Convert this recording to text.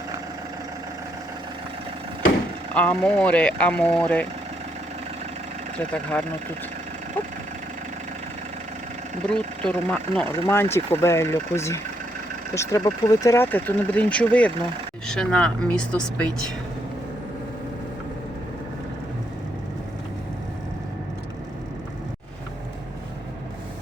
Amore, amore. Вже так гарно тут. Оп. Brutto, no, romantico, bello così. Тож треба повитирати, то не буде нічого видно. Тишина, місто спить.